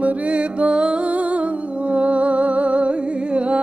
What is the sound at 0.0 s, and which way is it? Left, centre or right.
Music, right.